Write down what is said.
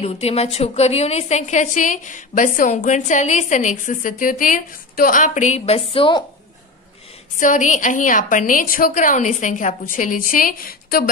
તેમાં છોકરીઓની સંખ્યા છે 239 અને 177. તો આપણે 200, સોરી, અહીં આપણને છોકરાઓની સંખ્યા પૂછેલી છે, તો.